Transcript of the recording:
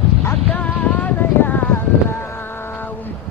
أكان يا الله.